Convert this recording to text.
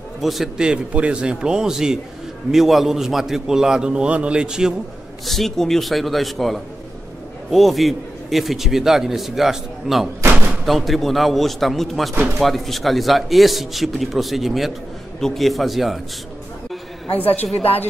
Você teve, por exemplo, 11 mil alunos matriculados no ano letivo, 5 mil saíram da escola. Houve efetividade nesse gasto? Não. Então o tribunal hoje está muito mais preocupado em fiscalizar esse tipo de procedimento do que fazia antes. As atividades